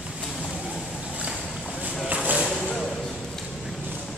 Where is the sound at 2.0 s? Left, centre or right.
Right.